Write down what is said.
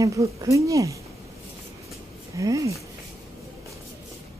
Bukunya. Hai.